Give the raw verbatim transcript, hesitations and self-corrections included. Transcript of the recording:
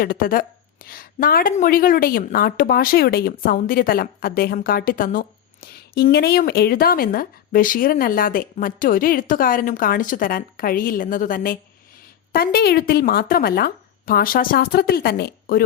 എടുത്തത്. നാടൻ മൊഴികളുടെയും നാട്ടുഭാഷയുടെയും സൗന്ദര്യതലം അദ്ദേഹം കാട്ടിത്തന്നു. ഇങ്ങനെയും എഴുതാമെന്ന് ബഷീറിനല്ലാതെ മറ്റൊരു എഴുത്തുകാരനും കാണിച്ചു തരാൻ കഴിയില്ലെന്നതുതന്നെ. തന്റെ എഴുത്തിൽ മാത്രമല്ല, ഭാഷാശാസ്ത്രത്തിൽ തന്നെ ഒരു.